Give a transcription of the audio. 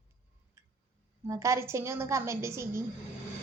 നിങ്ങൾക്ക് അറിയിച്ചെങ്കിൽ ഒന്ന് കമൻറ്റ് ചെയ്യ്.